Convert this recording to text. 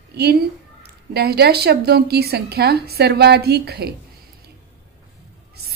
In dash dash शब्दों की संख्या सर्वाधिक है।